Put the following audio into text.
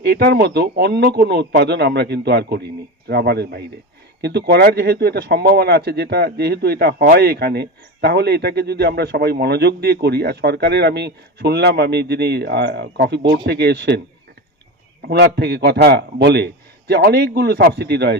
এটার মতো অন্য কোনো উৎপাদন আমরা কিন্তু আর করিনি রাবারের বাইরে। কিন্তু করার যেহেতু এটা সম্ভাবনা আছে, যেটা যেহেতু এটা হয় এখানে, তাহলে এটাকে যদি আমরা সবাই মনোযোগ দিয়ে করি। আর সরকারের, আমি শুনলাম, আমি যিনি কফি বোর্ড থেকে এসছেন ওনার থেকে কথা বলে যে অনেকগুলো সাবসিডি রয়েছে।